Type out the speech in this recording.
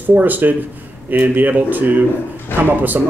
Forested and be able to come up with some